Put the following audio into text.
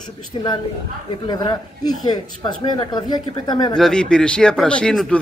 Στην άλλη πλευρά είχε σπασμένα κλαδιά και πεταμένα. Δηλαδή η υπηρεσία πρασίνου του.